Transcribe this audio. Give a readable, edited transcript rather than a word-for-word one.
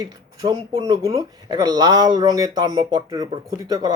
সম্পূর্ণগুলো একটা লাল রঙের তাম্রপত্রের উপর খোদিত করা।